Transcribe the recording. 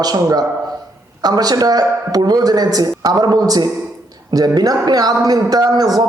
সংজ্ঞা আমরা সেটা পূর্বেও জেনেছি, আবার বলছি যে বিনাকলি আদলিন তামি।